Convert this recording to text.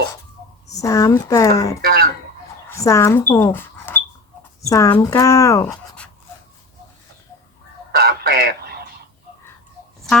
38 9 36 39 38